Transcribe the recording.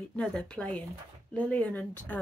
No, they're playing. Lillian and